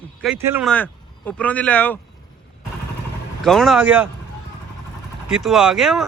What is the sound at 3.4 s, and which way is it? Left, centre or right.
Speech, centre.